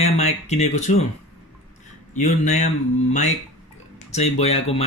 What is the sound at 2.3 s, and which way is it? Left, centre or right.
Speech, centre.